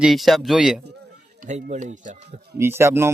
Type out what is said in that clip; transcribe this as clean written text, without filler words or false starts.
હિસાબ જોઈએ. નહીં મળે હિસાબ. હિસાબ નો.